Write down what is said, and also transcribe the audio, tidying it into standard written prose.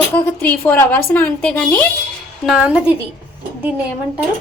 ఒక 3-4 అవర్స్ నానితే కానీ నాన్నది ఇది. దీన్ని ఏమంటారు?